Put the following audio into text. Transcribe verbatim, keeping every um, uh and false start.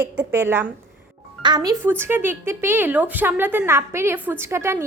দেখতে পেলাম। আমি ফুচকা দেখতে পেয়ে লোভ সামলাতে না পেরে ফুচকাটা।